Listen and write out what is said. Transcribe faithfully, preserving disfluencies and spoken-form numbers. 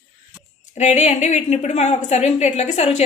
Ready అండి. వీటిని ఇప్పుడు మనం ఒక సర్వింగ్ ప్లేట్లోకి సర్వ్.